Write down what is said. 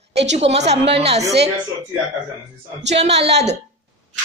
Et tu commences à menacer. Tu es malade.